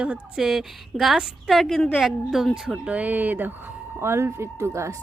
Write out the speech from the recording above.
হচ্ছে গাছটা কিন্তু একদম ছোট, এই দেখো অল্প একটু গাছ।